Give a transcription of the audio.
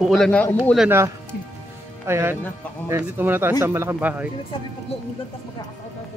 Uulan na, umuulan na. Ayan. Ayan, dito muna tayo sa malaking bahay. Sinasabi pag maulan, tapos magkakasakit.